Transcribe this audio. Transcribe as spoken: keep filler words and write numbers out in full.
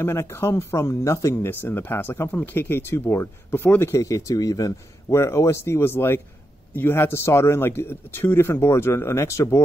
I mean, I come from nothingness in the past. I come from a K K two board, before the K K two even, where O S D was like, you had to solder in like two different boards or an extra board.